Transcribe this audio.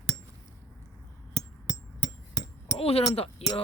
어우, 잘한다. 이야.